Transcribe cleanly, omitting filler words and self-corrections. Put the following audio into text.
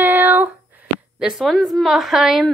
This one's mine.